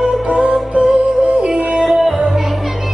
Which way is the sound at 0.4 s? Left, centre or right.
Right.